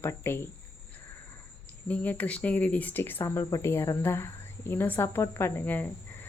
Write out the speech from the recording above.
பட்டை. நீங்கள் கிருஷ்ணகிரி டிஸ்ட்ரிக்ட் சாம்பல்பட்டியாக இருந்தால் இன்னும் சப்போர்ட் பண்ணுங்கள்.